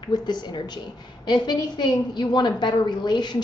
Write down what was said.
with this energy. And if anything, you want a better relationship.